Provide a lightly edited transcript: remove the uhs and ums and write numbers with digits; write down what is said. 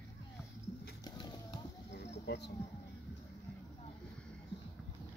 Даже купаться можно.